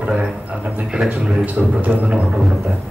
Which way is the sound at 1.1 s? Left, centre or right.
Right.